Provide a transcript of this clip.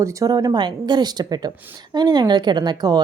പൊതിച്ചോറ് അവന് ഭയങ്കര ഇഷ്ടപ്പെട്ടു. അങ്ങനെ ഞങ്ങൾ കിടന്നൊക്കെ.